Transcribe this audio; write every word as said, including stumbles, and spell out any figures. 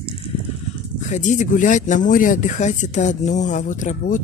Ходить, гулять, на море отдыхать — это одно, а вот работать.